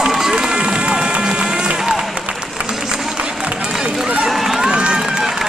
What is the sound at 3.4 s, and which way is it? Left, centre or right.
Run, right.